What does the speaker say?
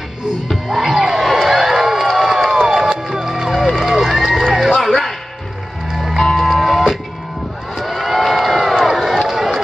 All right.